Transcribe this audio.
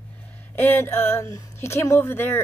And he came over there.